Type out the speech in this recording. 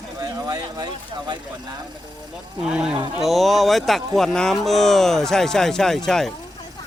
เอาไว้ขวดน้ำ โอ้เอาไว้ตักขวดน้ำเออ ใช่ใช่ใช่ใช่